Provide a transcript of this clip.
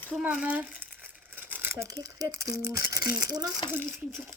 Tu mamy takie kwiatuszki. U nas ogólnie w Chińczyku.